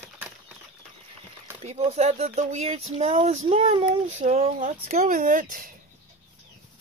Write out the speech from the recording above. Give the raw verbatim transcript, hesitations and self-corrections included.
People said that the weird smell is normal, so let's go with it.